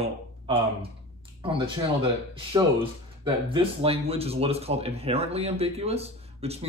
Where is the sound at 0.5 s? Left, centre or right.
Centre.